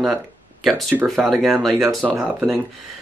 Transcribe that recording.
Get super fat again, like that's not happening.